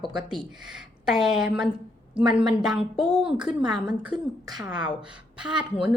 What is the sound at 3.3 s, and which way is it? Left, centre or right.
Speech, centre.